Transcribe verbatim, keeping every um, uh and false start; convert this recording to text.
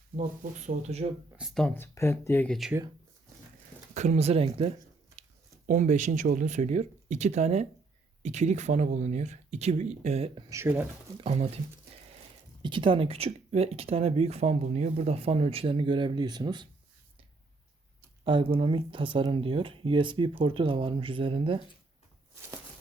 Notebook soğutucu stand pad diye geçiyor. Kırmızı renkli, on beş inç olduğunu söylüyor. İki tane ikilik fanı bulunuyor. İki, e, şöyle anlatayım. İki tane küçük ve iki tane büyük fan bulunuyor. Burada fan ölçülerini görebiliyorsunuz. Ergonomik tasarım diyor. U S B portu da varmış üzerinde.